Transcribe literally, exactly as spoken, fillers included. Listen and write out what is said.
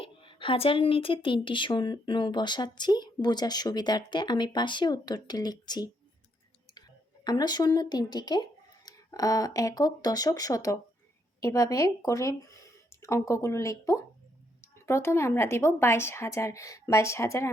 হাজারের নিচে তিনটি শূন্য বসাচ্ছি, বোঝার সুবিধার্থে আমি পাশে উত্তরটি লিখছি। আমরা শূন্য তিনটিকে একক, দশক, শতক এভাবে করে অঙ্কগুলো লিখব। প্রথমে আমরা দিব বাইশ হাজার। বাইশ হাজার।